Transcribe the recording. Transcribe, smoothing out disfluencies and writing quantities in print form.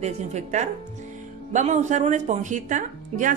Desinfectar. Vamos a usar una esponjita, ya.